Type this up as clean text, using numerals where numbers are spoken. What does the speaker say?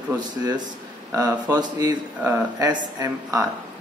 Procedures. First is SMR.